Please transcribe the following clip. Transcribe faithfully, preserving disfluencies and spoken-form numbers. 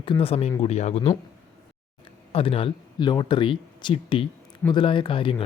സമയം കൂടിയാകുന്നു. അതിനാൽ ലോട്ടറി, ചിട്ടി മുതലായ കാര്യങ്ങൾ.